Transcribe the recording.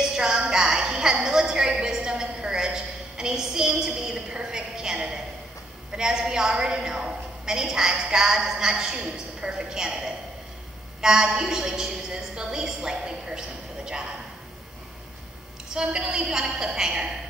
Strong guy. He had military wisdom and courage, and he seemed to be the perfect candidate. But as we already know, many times God does not choose the perfect candidate. God usually chooses the least likely person for the job. So I'm going to leave you on a cliffhanger.